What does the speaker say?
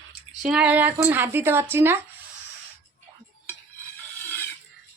সিঙ্গারা এখন হাত দিতে পারছি না।